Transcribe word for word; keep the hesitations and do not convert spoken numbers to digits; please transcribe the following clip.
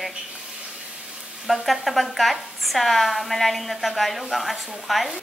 Bagkat na bagkat sa malalim na Tagalog ang asukal.